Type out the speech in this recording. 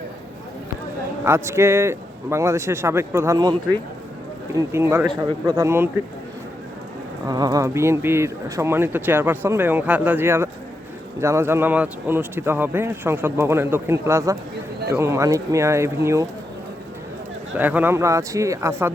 আজকে বাংলাদেশের সাবেক প্রধানমন্ত্রী, তিনবারের সাবেক প্রধানমন্ত্রী, বিএনপির সম্মানিত চেয়ারপারসন বেগম খালেদা জিয়ার জানাজার নামাজ অনুষ্ঠিত হবে সংসদ ভবনের দক্ষিণ প্লাজা এবং মানিক মিয়া এভিনিউ। তো এখন আমরা আছি আসাদ।